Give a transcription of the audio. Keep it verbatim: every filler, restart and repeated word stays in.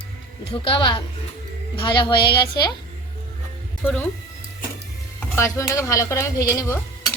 ধোকা বা ভাজা হয়ে গেছে। ফোড়ন পাঁচ ফোড়নটাকে ভালো করে আমি ভেজে নেব।